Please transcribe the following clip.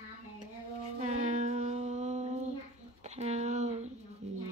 Pound. Pound.